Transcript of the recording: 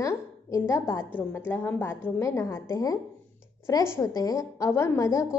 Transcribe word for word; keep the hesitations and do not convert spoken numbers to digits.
In the bathroom, मतलब हम bathroom में नहाते हैं, फ्रेश होते हैं। Our mother.